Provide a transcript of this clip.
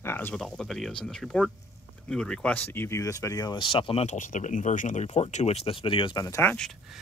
As with all the videos in this report, we would request that you view this video as supplemental to the written version of the report to which this video has been attached.